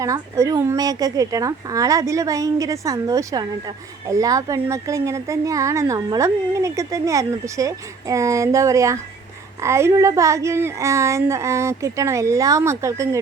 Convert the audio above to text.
ഒരു ഉമ്മയൊക്കെ കിട്ടണം. ആളതിൽ ഭയങ്കര സന്തോഷമാണ് കേട്ടോ. എല്ലാ പെൺമക്കളും ഇങ്ങനെ തന്നെയാണ്, നമ്മളും ഇങ്ങനെയൊക്കെ തന്നെയായിരുന്നു. പക്ഷേ എന്താ പറയുക, അതിനുള്ള ഭാഗ്യം കിട്ടണം, എല്ലാ മക്കൾക്കും.